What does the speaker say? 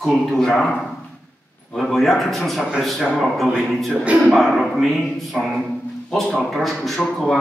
Kultúra, lebo ja keď som sa presťahoval do Vinice pred pár rokmi, som ostal trošku šokovaný.